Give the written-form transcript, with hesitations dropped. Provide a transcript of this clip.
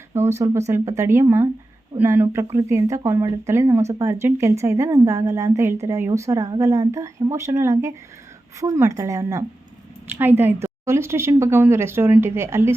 ಸ್ವಲ್ಪ ಸ್ವಲ್ಪ ತಡಿಯಮ್ಮ, ನಾನು ಪ್ರಕೃತಿ ಅಂತ ಕಾಲ್ ಮಾಡಿರ್ತಾಳೆ, ನಂಗೆ ಒಂದು ಸ್ವಲ್ಪ ಅರ್ಜೆಂಟ್ ಕೆಲಸ ಇದೆ, ನಂಗೆ ಆಗಲ್ಲ ಅಂತ ಹೇಳ್ತಾರೆ. ಅಯ್ಯೋ ಸರ್ ಆಗಲ್ಲ ಅಂತ ಎಮೋಷನಲ್ ಆಗಿ ಫೋನ್ ಮಾಡ್ತಾಳೆ ಅವನ್ನ. ಆಯ್ತಾಯಿತು. ಪೊಲೀಸ್ ಸ್ಟೇಷನ್ ಪಕ್ಕ ಒಂದು ರೆಸ್ಟೋರೆಂಟ್ ಇದೆ, ಅಲ್ಲಿ.